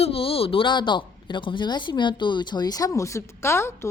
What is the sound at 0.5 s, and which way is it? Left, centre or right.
Speech, left.